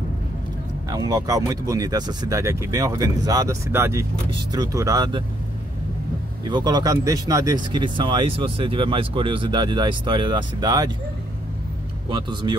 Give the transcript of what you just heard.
É um local muito bonito essa cidade aqui, bem organizada, cidade estruturada. E vou colocar, deixo na descrição aí, se você tiver mais curiosidade da história da cidade, quantos mil